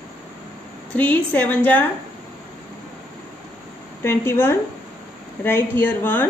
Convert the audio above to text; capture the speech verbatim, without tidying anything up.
Three seven ja twenty one. Write here one.